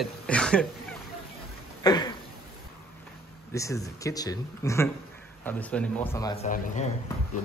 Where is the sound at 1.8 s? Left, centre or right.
Centre.